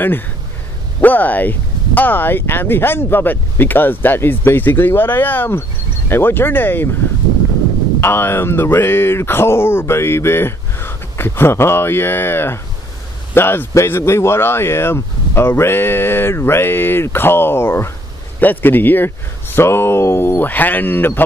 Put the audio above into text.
Why? I am the hand puppet, because that is basically what I am. And what's your name? I am the red car, baby. Oh yeah. That's basically what I am. A red, red car. That's good to hear. So, hand puppet.